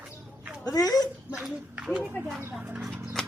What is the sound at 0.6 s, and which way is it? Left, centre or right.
Speech, left.